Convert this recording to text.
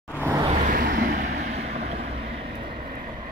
(no speech)